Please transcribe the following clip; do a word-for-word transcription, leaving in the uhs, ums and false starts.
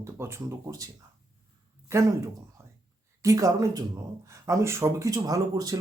পছন্দ করছি না? কেন এরকম হয়? কী কারণের জন্য আমি সব কিছু ভালো করছিলাম?